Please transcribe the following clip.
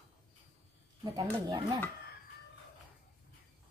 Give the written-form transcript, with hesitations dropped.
Mày cắn đừng em nhá.